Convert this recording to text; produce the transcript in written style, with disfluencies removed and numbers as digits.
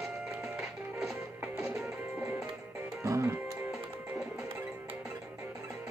Ah.